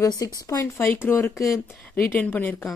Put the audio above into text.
6.5 க்ரோருக்கு retain பண்ணியிருக்காங்க.